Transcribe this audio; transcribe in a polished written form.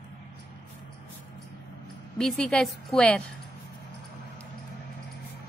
BC का square.